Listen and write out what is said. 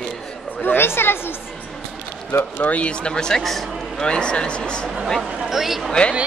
Over there. Laurie, c'est la 6. Laurie is number 6. Laurie, c'est la 6. Oui? Oui. Oui?